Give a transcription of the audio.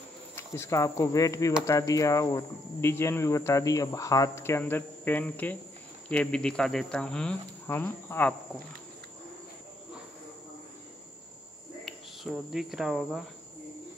इसका आपको वेट भी बता दिया और डिजाइन भी बता दी। अब हाथ के अंदर पहन के ये भी दिखा देता हूँ हम आपको। सो दिख रहा होगा।